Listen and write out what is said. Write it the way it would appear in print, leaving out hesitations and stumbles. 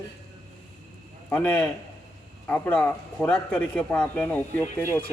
અને આપણા ખોરાક તરીકે પણ આપણે એનો ઉપયોગ કર્યો છે.